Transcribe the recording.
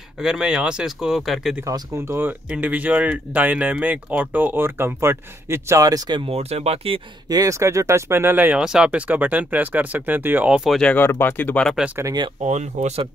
अगर मैं यहाँ से इसको करके दिखा सकूँ तो individual, dynamic, auto और कंफर्ट, ये चार इसके मोड्स हैं। बाकी ये इसका जो टच पैनल है, यहाँ से आप इसका बटन प्रेस कर सकते हैं तो ये ऑफ हो जाएगा और बाकी दोबारा प्रेस करेंगे ऑन हो सकता।